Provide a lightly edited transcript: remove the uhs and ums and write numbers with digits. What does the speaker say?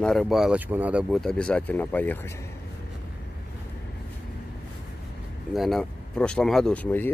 На рыбалочку надо будет обязательно поехать. Наверное, в прошлом году мы.